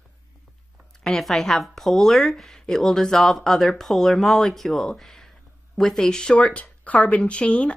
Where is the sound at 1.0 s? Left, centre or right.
Centre.